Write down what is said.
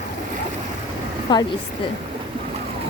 Falisty.